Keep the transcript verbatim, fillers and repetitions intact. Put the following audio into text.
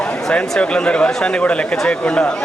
స్వయం సేవకులందరూ వర్షాన్ని కూడా లెక్క చేయకుండా.